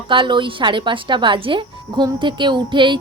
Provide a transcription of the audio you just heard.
সকাল ওই 5:30 বাজে। ঘুম থেকে উঠেই।